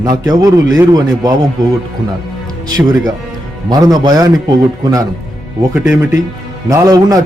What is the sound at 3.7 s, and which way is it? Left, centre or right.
A man's voice, centre.